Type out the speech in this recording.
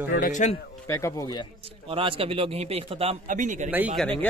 Production pack up हो गया। और आज का व्लॉग यहीं पे इख्तिताम अभी नहीं करेंगे, नहीं करेंगे।